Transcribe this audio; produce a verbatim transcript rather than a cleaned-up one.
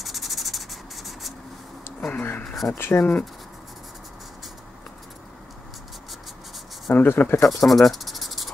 And then her chin. And I'm just gonna pick up some of the